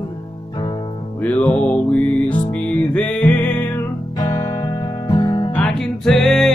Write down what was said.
Will always be there. I can tell.